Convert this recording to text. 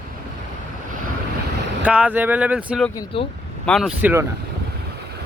কাজ অ্যাভেলেবেল ছিল কিন্তু মানুষ ছিল না।